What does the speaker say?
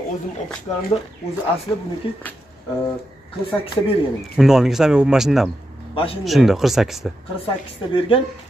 O'zim olib chiqqanimda o'zi asli buniki 48 ta bergan ekan. Undan oldingi bu mashinadami? Mashina. Shunda 48 ta. 48 ta bergan.